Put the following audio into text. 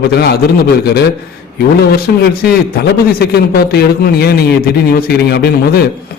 பார்த்தீங்கன்னா அதிர்ந்து போயிருக்காரு. இவ்வளோ வருஷம் கழிச்சு தளபதி செகண்ட் பார்ட் எடுக்கணும்னு ஏன் நீங்கள் திடீர்னு யோசிக்கிறீங்க அப்படின்னும் போது,